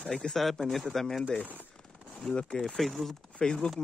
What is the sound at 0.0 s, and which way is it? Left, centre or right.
Speech, centre.